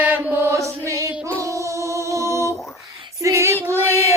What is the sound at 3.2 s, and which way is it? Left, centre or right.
Female singing, right.